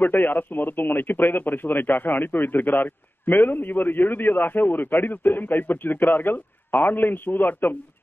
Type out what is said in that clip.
அரசு மருத்துவமனைக்கு பிரேத பரிசோதனைக்காக அனுப்பி வைத்திருக்கிறார். மேலும் இவர் எழுதியதாக ஒரு கடிதத்தையும் கைப்பற்றியிருக்கிறார்கள். ஆன்லைன் சூதாட்டம்.